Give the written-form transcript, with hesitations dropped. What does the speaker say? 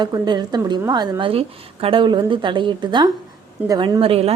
கொண்டு நிறுத்த முடியுமோ அது மாதிரி கடவுள் வந்து தலையிட்டு தான் இந்த வன்முறையெல்லாம்.